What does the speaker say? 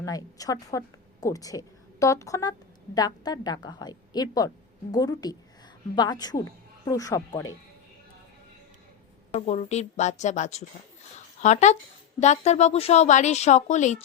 ছটফট করছে। তৎক্ষণাৎ ডাক্তার ডাকা হয়। এরপর গরুটি বাছুর প্রসব করে। গরুটির বাচ্চা বাছুর হয়। হঠাৎ ডাক্তারবাবু সহ বাড়ির সকলেই।